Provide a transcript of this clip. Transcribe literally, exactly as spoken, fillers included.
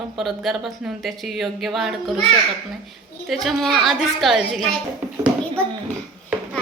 परत गर्भात नेऊन त्याची योग्य वाढ करू शकत नाही. त्याच्यामुळं आधीच काळजी घ्या.